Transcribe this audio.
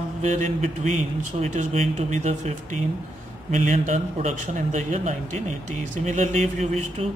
Somewhere in between, so it is going to be the 15 million ton production in the year 1980. Similarly, if you wish to